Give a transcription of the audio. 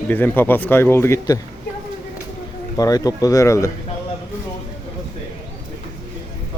Bizim papaz kayboldu gitti. Parayı topladı herhalde.